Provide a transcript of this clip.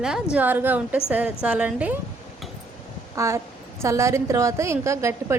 ఇలా జారుగా ఉంటే చాలండి. చల్లారిన తర్వాత ఇంకా గట్టి.